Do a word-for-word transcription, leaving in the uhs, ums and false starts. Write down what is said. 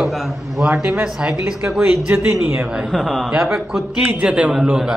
गुवाहाटी में साइकिलिस्ट का कोई इज्जत ही नहीं है भाई, यहाँ पे खुद की इज्जत है उन लोगों का।